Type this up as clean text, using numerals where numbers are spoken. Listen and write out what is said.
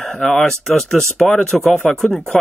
The spider took off. I couldn't quite